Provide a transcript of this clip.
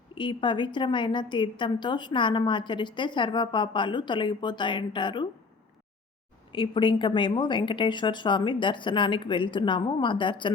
ఈ పవిత్రమైన తీర్థంతో స్నానం ఆచరిస్తే సర్వ పాపాలు తొలగిపోతాయంటారు. ఇప్పుడు ఇంకా మేము వెంకటేశ్వర స్వామి దర్శనానికి వెళ్తున్నాము. మా దర్శనం.